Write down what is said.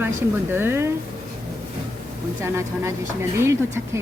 하신 분들 문자나 전화 주시면 내일 도착해요.